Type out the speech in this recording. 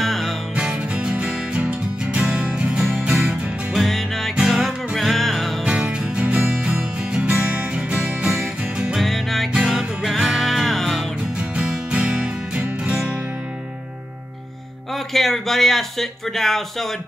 When I come around. When I come around. Okay, everybody, that's it for now. So.